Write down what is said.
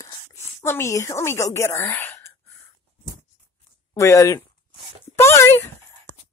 Let me go get her. Wait, I didn't. Bye!